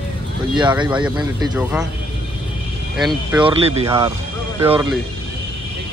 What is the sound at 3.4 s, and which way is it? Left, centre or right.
Speech, centre.